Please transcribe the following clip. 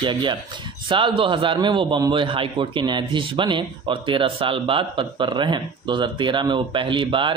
किया गया। साल 2000 में वो बम्बई हाई कोर्ट के न्यायाधीश बने और 13 साल बाद पद पर रहे। 2013 में वो पहली बार